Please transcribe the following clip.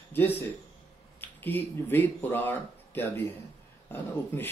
जैसे कि वेद पुराण इत्यादि हैं, है ना, उपनिषद।